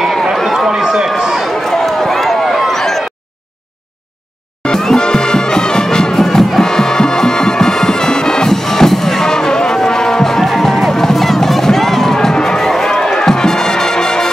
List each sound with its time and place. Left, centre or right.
0.7 s run: centre
1.5 s run: centre
2.7 s a sound: centre
4.6 s music: centre
6.1 s music: centre
6.6 s music: left